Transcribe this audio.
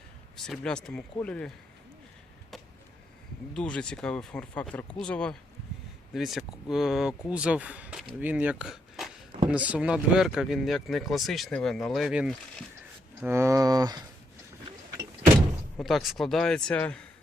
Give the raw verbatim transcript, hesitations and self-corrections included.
В сріблястому кольорі. Дуже цікавий форм-фактор кузова. Дивіться, ку- е, кузов, він як несувна дверка, він як не класичний вен, але він е, отак складається.